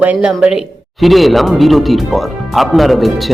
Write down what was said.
Mobile নম্বরে। ফিরে এলাম বিরতির পর। আপনারা দেখছেন।